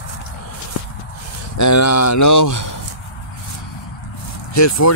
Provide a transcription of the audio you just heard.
And no, hit 40.